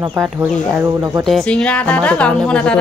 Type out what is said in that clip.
পৰা ধৰি আৰু লগতে আমাৰ দোকানলৈ বহুতো।